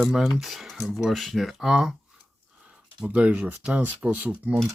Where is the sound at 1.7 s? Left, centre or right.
Centre.